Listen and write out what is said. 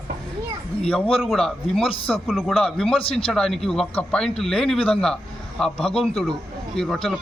ఎవ్వరు కూడా విమర్శకులు కూడా విమర్శించడానికి ఒక్క పాయింట్ లేని విధంగా ఆ భగవంతుడు ఈ రొట్టెల.